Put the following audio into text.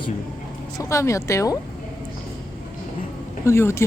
소감이 어때요? 여기 어디야?